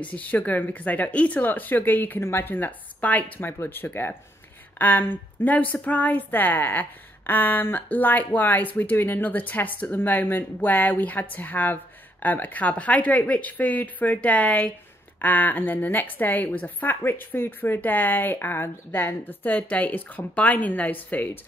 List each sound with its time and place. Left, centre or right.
0.0 s a woman's voice: centre